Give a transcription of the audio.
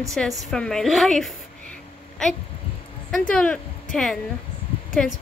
From my life. I until 10. 10.